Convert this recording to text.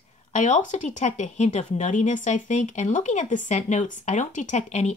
I also detect a hint of nuttiness, I think, and looking at the scent notes, I don't detect any